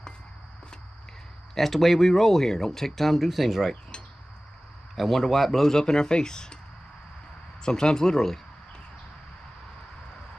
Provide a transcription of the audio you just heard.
That's the way we roll here. Don't take time to do things right. I wonder why it blows up in our face. Sometimes literally.